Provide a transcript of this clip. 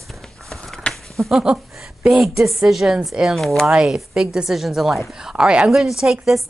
Big decisions in life. Big decisions in life. All right, I'm going to take this.